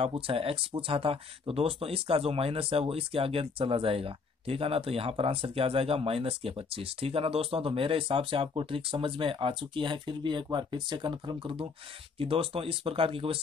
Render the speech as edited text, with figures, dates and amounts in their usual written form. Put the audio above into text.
पूछा है, x पूछा था, तो दोस्तों इसका जो माइनस है वो इसके आगे चला जाएगा, ठीक है ना। तो यहाँ पर आंसर क्या आ जाएगा, माइनस के 25, ठीक है ना दोस्तों। तो मेरे हिसाब से आपको ट्रिक समझ में आ चुकी है, फिर भी एक बार फिर से कंफर्म कर दूं कि दोस्तों इस प्रकार के क्वेश्चन।